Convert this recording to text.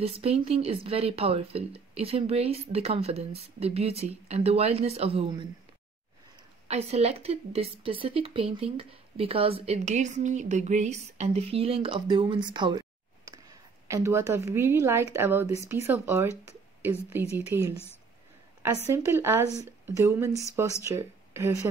This painting is very powerful. It embraces the confidence, the beauty, and the wildness of a woman. I selected this specific painting because it gives me the grace and the feeling of the woman's power. And what I've really liked about this piece of art is the details. As simple as the woman's posture, her